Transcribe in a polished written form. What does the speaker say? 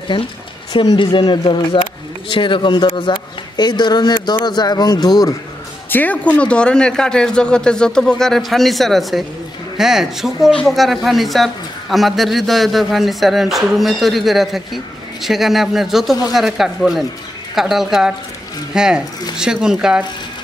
দেখেন সেম ডিজাইনের দরজা, সেই রকম দরজা। এই ধরনের দরজা এবং ডোর, যে কোনো ধরনের কাঠের জগতে যত প্রকারের ফার্নিচার আছে, হ্যাঁ, সকল প্রকারের ফার্নিচার আমাদের হৃদয় উদয় ফার্নিচার অ্যান্ড শোরুমে তৈরি করে থাকি। সেখানে আপনার যত প্রকারের কাঠ বলেন, কাঁঠাল কাঠ, হ্যাঁ, সেগুন কাঠ।